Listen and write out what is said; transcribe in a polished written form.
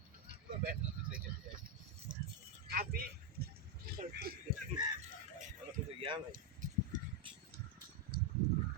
ইয়া নাই।